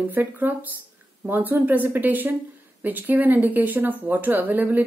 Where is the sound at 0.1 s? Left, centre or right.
Right.